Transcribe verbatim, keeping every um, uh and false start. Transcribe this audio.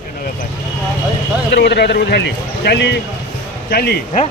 ઉતર ઉતર ઉતર, ચાલી ચાલી ચાલી, હા.